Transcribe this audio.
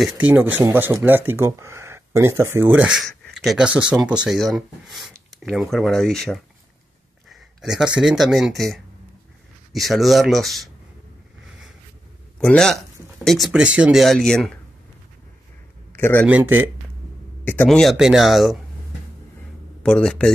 Destino, que es un vaso plástico con estas figuras que acaso son Poseidón y la Mujer Maravilla. Alejarse lentamente y saludarlos con la expresión de alguien que realmente está muy apenado por despedir.